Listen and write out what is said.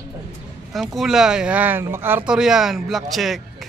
Anong kulay? Ayan, MacArthur yan, black check.